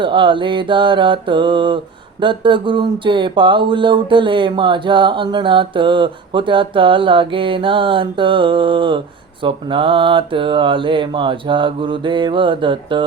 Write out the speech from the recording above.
आले दारात. दत्तगुरूंचे पाऊल उठले माझ्या अंगणात, होत्याचा लागेना अंत. स्वप्नात आले माझ्या गुरुदेव दत्त.